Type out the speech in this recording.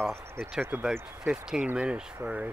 It took about 15 minutes for